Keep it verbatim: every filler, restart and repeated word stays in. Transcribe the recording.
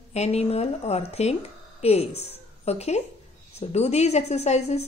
animal or thing is. Okay, so do these exercises.